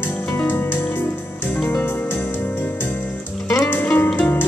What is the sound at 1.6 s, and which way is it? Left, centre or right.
Music, left.